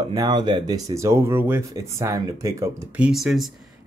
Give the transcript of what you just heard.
Now that this is over with, it's time to pick up the pieces.